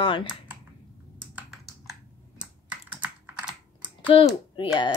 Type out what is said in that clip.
On. So yeah.